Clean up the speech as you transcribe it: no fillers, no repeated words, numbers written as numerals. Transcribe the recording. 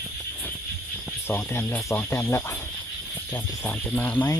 สองแต้มแล้ว สองแต้มแล้ว แต้มที่สามจะมาไหม